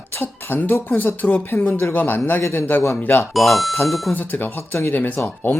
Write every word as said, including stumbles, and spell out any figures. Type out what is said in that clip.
첫 단독 콘서트로 팬분들과 만나게 된다고 합니다. 와우, 단독 콘서트가 확정이 되면서.